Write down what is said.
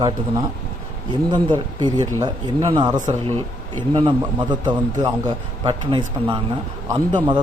காட்டுதுன்னா, எந்தெந்த பீரியடில் என்னென்ன அரசர்கள் என்னென்ன மதத்தை வந்து அவங்க பேட்ரனைஸ் பண்ணாங்க, அந்த மத.